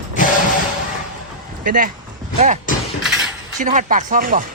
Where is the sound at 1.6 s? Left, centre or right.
Right.